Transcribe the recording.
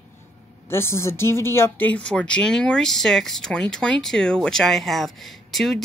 This is a DVD update for January 6, 2022, which I have two